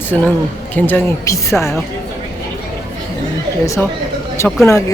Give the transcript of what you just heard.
는 굉장히 비싸요. 그래서 접근하기.